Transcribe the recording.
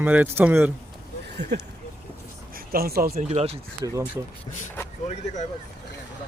Kamerayı tutamıyorum. Tamam sağ ol, seninki daha çok titriyor. Tamam sağ ol. Sonra gidelim Aybars.